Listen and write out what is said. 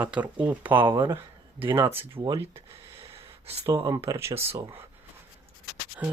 U-Power 12 вольт 100 ампер часов.